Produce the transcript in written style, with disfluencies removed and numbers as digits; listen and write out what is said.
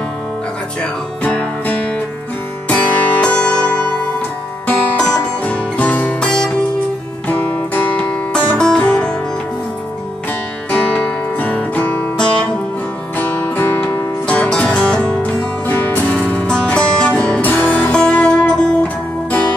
中ちゃん。